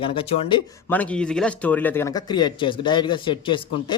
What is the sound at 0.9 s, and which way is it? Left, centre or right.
A man's voice, centre.